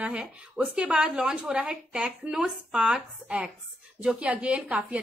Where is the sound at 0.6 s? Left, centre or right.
Right.